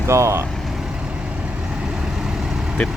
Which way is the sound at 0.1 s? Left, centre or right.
Right.